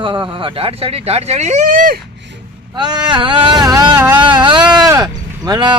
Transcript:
ઢાઢ ચડી, ઢાઢ ચડી. હા હા હા હા હા, મને.